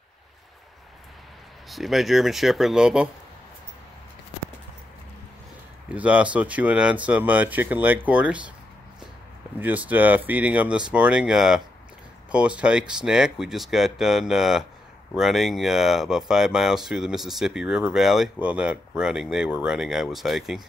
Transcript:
See my German Shepherd Lobo? He's also chewing on some chicken leg quarters. I'm just feeding him this morning post-hike snack. We just got done running about 5 miles through the Mississippi River Valley. Well, not running, they were running, I was hiking.